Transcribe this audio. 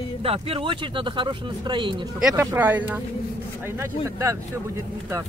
Да, в первую очередь надо хорошее настроение. Чтобы Это правильно. А иначе тогда все будет не так.